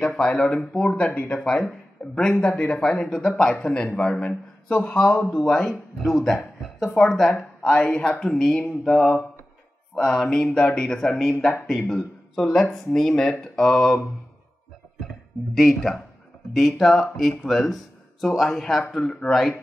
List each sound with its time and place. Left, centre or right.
0.0 s a man's voice: centre
7.3 s a man's voice: centre
15.5 s speech: centre